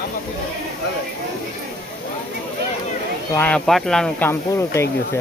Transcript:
તો અહીંયા પાટલાનું કામ પૂરું થઈ ગયું છે.